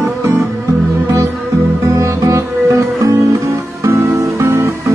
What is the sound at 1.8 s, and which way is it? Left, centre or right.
Guitar, right.